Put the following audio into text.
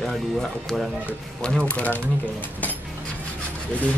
L2 ukuran yang pokoknya ukuran ini kayaknya. Jadi ini.